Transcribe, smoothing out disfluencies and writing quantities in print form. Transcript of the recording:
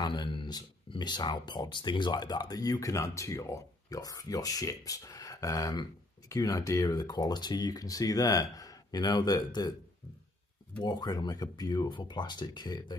Cannons, missile pods, things like that, that you can add to your ships. Give you an idea of the quality you can see there. You know, the Warcradle make a beautiful plastic kit.